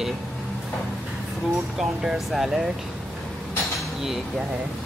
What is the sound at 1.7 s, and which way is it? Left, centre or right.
Speech, centre.